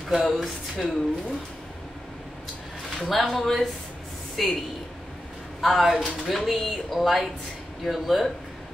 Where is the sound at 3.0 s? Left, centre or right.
Centre.